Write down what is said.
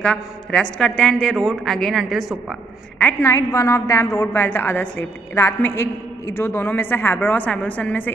का रेस्ट करते हैं। And they rode again until supper. At night one of them rode while the other slept. रात में एक जो दोनों में से हैबर और सैमुअल्सन में से।